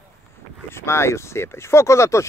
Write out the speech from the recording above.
És május szép. És fokozatos.